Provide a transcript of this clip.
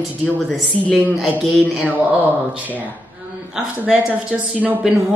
To deal with the ceiling again and oh chair. After that, I've just, you know, been home.